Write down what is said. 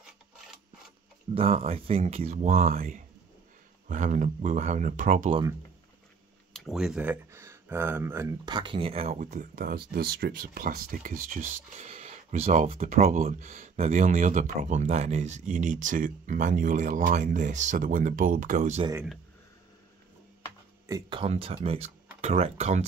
That, I think, is why we were having a problem with it, and packing it out with those strips of plastic has just resolved the problem. Now the only other problem then is you need to manually align this so that when the bulb goes in, it makes correct contact.